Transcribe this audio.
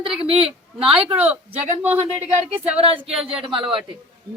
మీ నాయకుడు జగన్మోహన్ రెడ్డి గారికి శవ రాజకీయాలు చేయడం అలవాటే.